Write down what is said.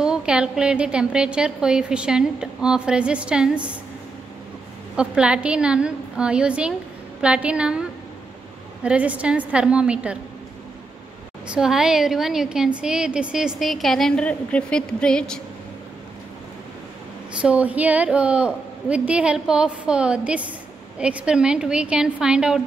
To calculate the temperature coefficient of resistance of platinum using platinum resistance thermometer. So hi everyone, you can see this is the Callendar Griffith bridge. So here with the help of this experiment we can find out